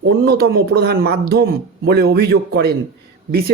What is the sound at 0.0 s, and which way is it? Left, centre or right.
Speech, right.